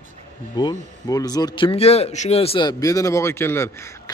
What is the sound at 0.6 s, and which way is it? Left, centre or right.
Speech, centre.